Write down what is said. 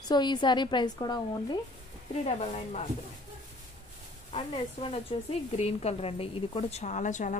So ఈ sari price కూడా only 399 మాత్రమే. And next one వచ్చేసి గ్రీన్ కలర్ అండి. ఇది కూడా చాలా చాలా.